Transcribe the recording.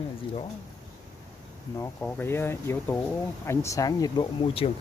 Gì đó. Nó có cái yếu tố ánh sáng, nhiệt độ, môi trường.